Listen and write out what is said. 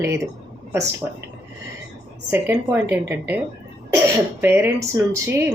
లేదు. First point. Second point ఏంటంటే, parents నుంచి.